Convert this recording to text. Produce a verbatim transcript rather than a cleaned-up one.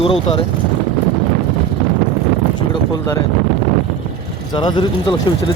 तीव्र उतार आहे, इकडं खोल दऱ्या आहेत. जरा जरी तुमचं लक्ष विचलित.